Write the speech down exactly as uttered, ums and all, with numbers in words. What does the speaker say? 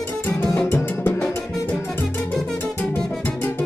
(no speech)